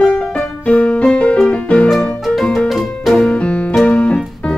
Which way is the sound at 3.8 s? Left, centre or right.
Left.